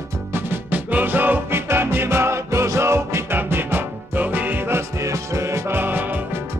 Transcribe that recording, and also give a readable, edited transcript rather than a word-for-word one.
Gorzołki tam nie ma, gorzołki tam nie ma, to i was nie trzeba.